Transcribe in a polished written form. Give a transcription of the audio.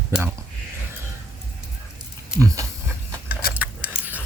พี่น้อง